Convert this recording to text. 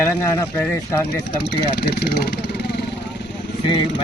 Telangana Pradesh Congress committee అధ్యక్షులు శ్రీ.